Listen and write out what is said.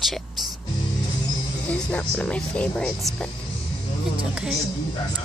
Chips. It's not one of my favorites, but it's okay.